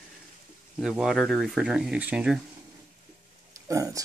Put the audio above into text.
The water to refrigerant heat exchanger. It's